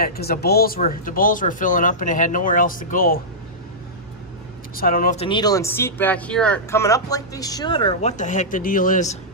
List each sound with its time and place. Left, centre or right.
0.0 s speech: left
4.7 s speech: left